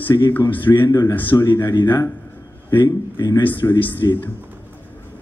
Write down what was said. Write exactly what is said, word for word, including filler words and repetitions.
Seguir construyendo la solidaridad en, en nuestro distrito.